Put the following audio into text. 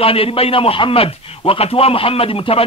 Eri baina Muhammad, wakati wa Muhammad mutabani.